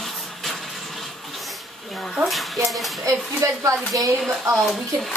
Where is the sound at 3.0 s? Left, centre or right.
Right.